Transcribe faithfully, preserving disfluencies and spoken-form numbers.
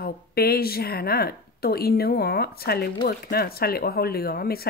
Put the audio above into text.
Bé ra nè, tôi inu ó, cha le work nè, cha le ô hậu lửa, mẹ cha.